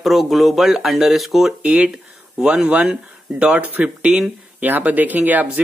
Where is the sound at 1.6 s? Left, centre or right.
Centre.